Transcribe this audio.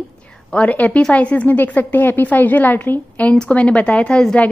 और एपीफाइसिस में देख सकते हैं एपिफाइजियल आर्टरी, एंड्स को मैंने बताया था इस डायग्राम।